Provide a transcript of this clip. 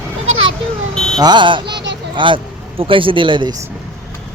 હા, તું કઈ દિલાઈ દઈશ.